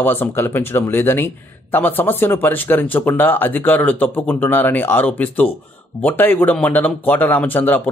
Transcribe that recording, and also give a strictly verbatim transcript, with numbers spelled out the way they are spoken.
ఆవాసం కల్పించడం లేదని, తమ సమస్యను పరిష్కరించకుండా అధికారులు తప్పుకుంటున్నారని ఆరోపిస్తూ బుట్టాయిగూడెం మండలం కోట రామచంద్రాపురం.